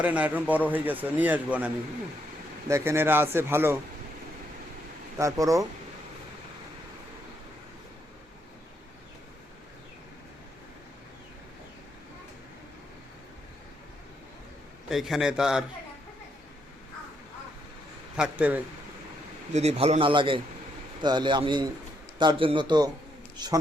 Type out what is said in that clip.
না, এখন বড় হয়ে গেছে, নিয়ে আসবো না আমি। দেখেন এরা আছে ভালো, তারপরও এইখানে তার থাকতে যদি ভালো না লাগে তাহলে আমি তার জন্য তো।